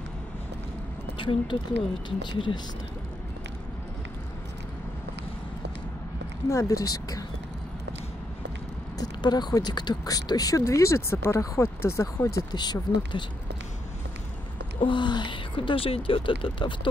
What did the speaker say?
Что они тут ловят, интересно? Набережка. Тут пароходик только что еще движется, пароход-то заходит еще внутрь. Ой, куда же идет этот автобус?